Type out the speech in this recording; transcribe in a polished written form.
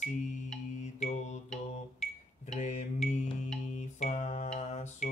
Si, do, do, re, mi, fa, sol.